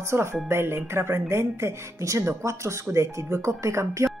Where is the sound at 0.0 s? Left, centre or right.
Right.